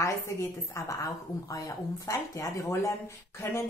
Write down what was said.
Geht es aber auch um euer Umfeld. Ja, die Rollen können